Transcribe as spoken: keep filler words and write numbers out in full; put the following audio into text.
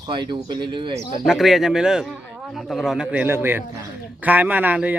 คอยดูไปเรื่อยๆ นักเรียนยังไม่เลิก ต้องรอนักเรียนเลิกเรียน ขายมานานหรือยัง